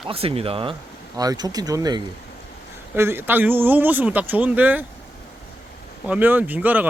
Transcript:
박스입니다. 아, 좋긴 좋네 여기. 딱 요 모습은 딱 좋은데 하면 민가라가.